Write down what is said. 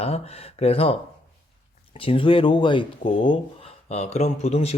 그래서 진수의 로그가 있고 그런 부등식.